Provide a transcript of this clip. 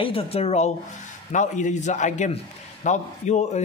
8-0. Now it is a game. Now you.